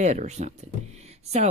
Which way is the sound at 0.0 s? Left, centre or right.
Right.